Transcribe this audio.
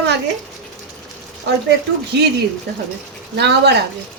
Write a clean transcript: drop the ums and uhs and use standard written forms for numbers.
আগে অল্প একটু ঘি দিয়ে দিতে হবে নামাবার আগে।